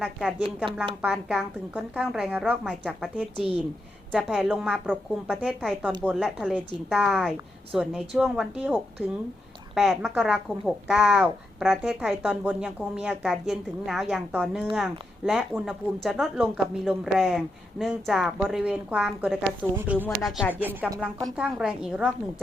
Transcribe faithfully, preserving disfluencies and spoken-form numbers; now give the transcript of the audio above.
อากาศเย็นกำลังปานกลางถึงค่อนข้างแรงระลอกใหม่จากประเทศจีน จะแผ่ลงมาปกคลุมประเทศไทยตอนบนและทะเลจีนใต้ ส่วนในช่วงวันที่ หก ถึง แปด มกราคม หกเก้า ประเทศไทยตอนบนยังคงมีอากาศเย็นถึงหนาวอย่างต่อเนื่อง และอุณหภูมิจะลดลงกับมีลมแรง เนื่องจากบริเวณความกดอากาศสูงหรือมวลอากาศเย็นกำลังค่อนข้างแรงอีกรอบหนึ่ง